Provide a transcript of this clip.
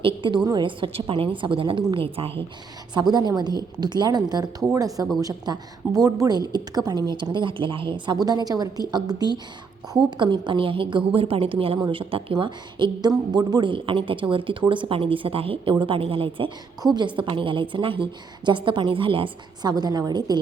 1 ते 2 वेळेस स्वच्छ पाण्याने साबुदाणा धुवून घ्यायचा आहे. साबुदाण्यामध्ये धुतल्यानंतर थोडंसं बघू शकता बोट बुडेल इतकं पाणी मी याच्यामध्ये घातलेलं आहे. साबुदाण्याच्या वरती अगदी खूप कमी पाणी आहे, गहूभर पाणी तुम्ही याला म्हणू शकता किंवा एकदम बोट बुडेल आणि त्याच्यावरती थोडंसं पाणी दिसत आहे, एवढं पाणी घालायचं आहे. खूप जास्त पाणी घालायचं नाही. जास्त पाणी झाल्यास साबुदाणा वडे.